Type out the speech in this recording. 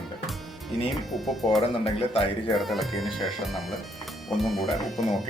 ഇനിയും ഉപ്പ് പോരെന്നുണ്ടെങ്കിൽ തൈര് ചേർത്ത് ഇളക്കിയതിന് ശേഷം നമ്മൾ ഒന്നും കൂടെ ഉപ്പ് നോക്കി.